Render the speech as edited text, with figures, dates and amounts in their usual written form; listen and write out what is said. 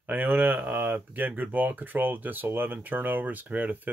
Iona, again, good ball control, just 11 turnovers compared to